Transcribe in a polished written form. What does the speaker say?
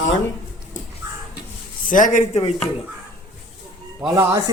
நான் சேகரித்து வைத்துள்ளேன். பல.